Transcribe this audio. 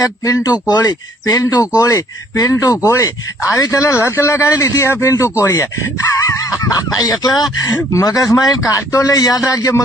એક પિન્ટુ કોળી, પિન્ટુ કોળી, પિન્ટુ કોળી, આવી તને લત લગાડી દીધી હે પિન્ટુ કોળીએ. એટલે મગજમાં કાઢતો નહીં, યાદ રાખજે.